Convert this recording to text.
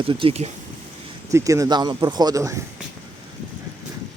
Тут тільки недавно проходили.